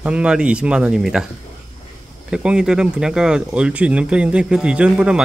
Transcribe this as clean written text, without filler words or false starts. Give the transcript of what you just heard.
한 마리 20만원입니다. 폐꽁이들은 분양가가 얼추 있는 편인데 그래도 이전보다